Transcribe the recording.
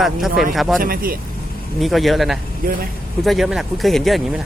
ถ้าเฟรมคาร์บอน ใช่ไหมพี่ นี่ก็เยอะแล้วนะ เยอะไหม คุณว่าเยอะไหมล่ะคุณเคยเห็นเยอะอย่างนี้ไหมล่ะ?